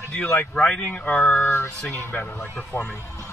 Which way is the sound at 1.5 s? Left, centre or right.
Left.